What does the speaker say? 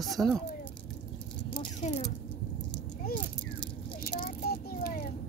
হচ্ছে না। হচ্ছে না।